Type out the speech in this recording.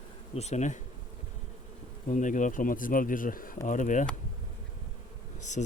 Bu sene bununla ilgili olarak romatizmal bir ağrı veya sızı.